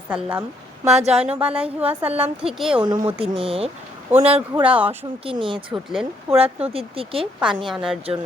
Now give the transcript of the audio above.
সাল্লাম মা জয়নব আলাইহি ওয়াসাল্লাম থেকে অনুমতি নিয়ে ওনার ঘোড়া অসমকে নিয়ে ছুটলেন ফোরাত নদীর দিকে পানি আনার জন্য।